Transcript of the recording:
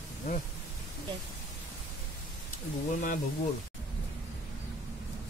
Bugul ma bugul.